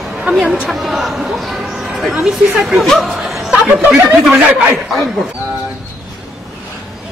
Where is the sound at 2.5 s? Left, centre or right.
Centre.